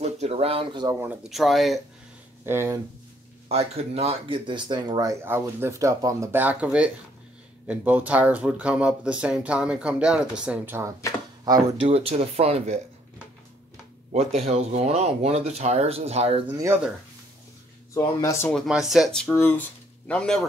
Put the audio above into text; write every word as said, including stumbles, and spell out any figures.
Flipped it around because I wanted to try it, and I could not get this thing right. I would lift up on the back of it, and both tires would come up at the same time and come down at the same time. I would do it to the front of it. What the hell's going on? One of the tires is higher than the other. So I'm messing with my set screws, and I've never